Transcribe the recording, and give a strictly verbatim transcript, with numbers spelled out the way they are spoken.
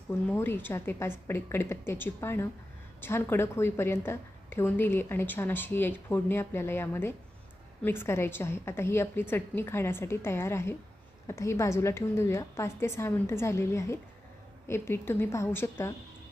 Spoon मोहरी, चार ते पाच पडी कढीपत्त्याची पानं छान कडक होईपर्यंत ठेवून दिली आणि छान अशी फोडणी आपल्याला यामध्ये मिक्स करायची आहे. आता ही आपली चटणी खाण्यासाठी तयार आहे. आता ही बाजूला ठेवून देऊया. पाच ते सहा मिनटं झालेली आहेत. हे पीठ तुम्ही पाहू शकता.